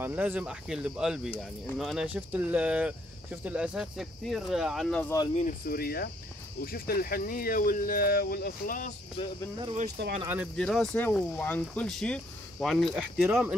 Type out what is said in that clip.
لازم احكي اللي بقلبي، يعني انه أنا شفت الأساتذة كثير عنا ظالمين بسوريا، وشفت الحنيه والإخلاص بالنرويج طبعا عن الدراسة وعن كل شيء وعن الاحترام.